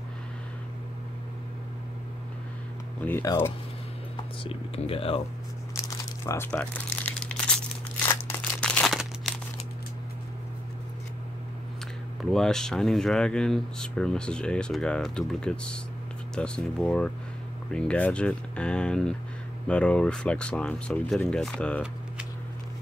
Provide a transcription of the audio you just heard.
We need L. Let's see if we can get L. Last pack. Blue Eyes Shining Dragon, Spirit Message A. So we got duplicates, Destiny Board, Green Gadget, and Metal Reflect Slime. So we didn't get the